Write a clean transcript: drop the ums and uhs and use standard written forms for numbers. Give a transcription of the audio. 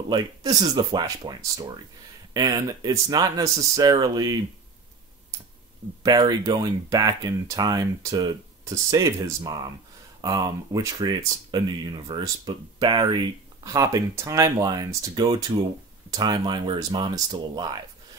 Like, this is the Flashpoint story. And it's not necessarily Barry going back in time to save his mom, which creates a new universe, but Barry hopping timelines to go to a timeline where his mom is still alive.